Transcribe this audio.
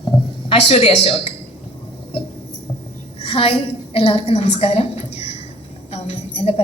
Aswathy Ashok. Hi, എല്ലാവർക്കും നമസ്കാരം. എന്റെ